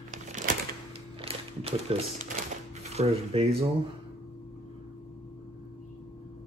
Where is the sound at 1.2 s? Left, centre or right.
Centre.